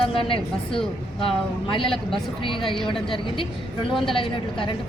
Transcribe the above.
Bus మహిళలకు bus ఫ్రీగా ఇవ్వడం జరిగింది. 200 యూనిట్లు కరెంటు.